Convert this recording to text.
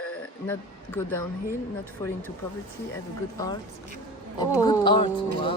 Not go downhill, not fall into poverty, have a good heart. Have a good heart. Wow.